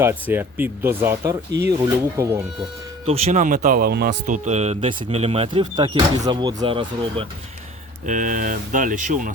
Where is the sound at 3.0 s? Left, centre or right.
Right.